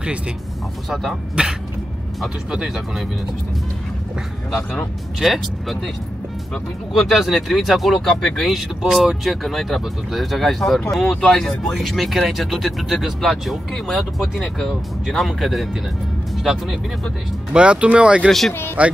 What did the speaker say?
Cristi. A fost a ta? Atunci plătești dacă nu e bine, să știi. Dacă nu, ce? Plătești. Păi nu contează, ne trimiți acolo ca pe găini și după ce, că nu ai treabă tu, te duci acasă și dormi. Nu, tu ai zis, băi, ești șmecher aici, du-te, du-te că-ți place. Ok, mă iau după tine, că gen am încredere în tine. Și dacă nu e bine, plătești. Băiatul meu, ai greșit, ai